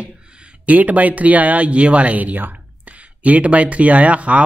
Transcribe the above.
8/3 आया ये वाला एरिया, 8/3 आया।